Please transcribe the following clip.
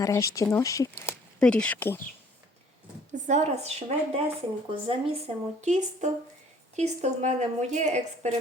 Нарешті наші пиріжки. Зараз швидесенько замісимо тісто. Тісто в мене моє.